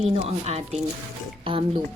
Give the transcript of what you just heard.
Ang ating lupa.